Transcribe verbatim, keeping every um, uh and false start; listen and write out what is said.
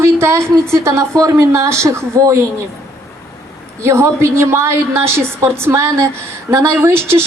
Техніці та на формі наших воїнів. Його піднімають наші спортсмени на найвищі.